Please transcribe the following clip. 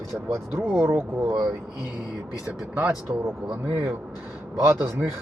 Після 22-го року і після 15-го року вони багато з них.